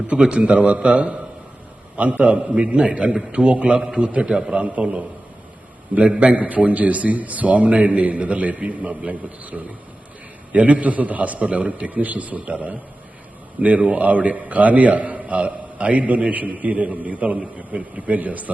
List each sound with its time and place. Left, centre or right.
0.2 s a man's voice: right
4.5 s a man's voice: right
6.1 s a man's voice: right